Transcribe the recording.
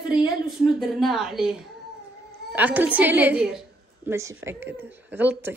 ريال وشنو درنا عليه؟ عقلتي عليه؟ ماشي في اكادير، غلطتي.